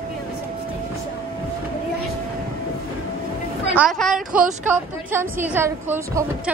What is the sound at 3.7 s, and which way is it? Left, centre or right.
A woman's voice, centre.